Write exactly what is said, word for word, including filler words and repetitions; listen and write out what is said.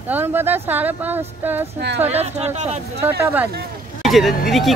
তখন বোধ হয় সাড়ে পাঁচটা, ছটা, ছটা বাজে। দিদি কি?